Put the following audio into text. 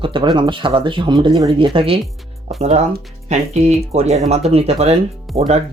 করতে পারেন। আমরা সারা দেশে হোম ডেলিভারি দিয়ে থাকি। আপনারা ফ্যানটি কোরিয়ারের মাধ্যমে নিতে পারেন। প্রোডাক্ট।